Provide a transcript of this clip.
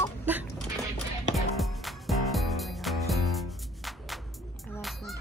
Oh my gosh. I lost my